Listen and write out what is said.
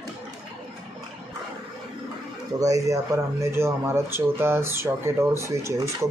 तो गाइस यहाँ पर हमने जो हमारा चौथा सॉकेट और स्विच है उसको।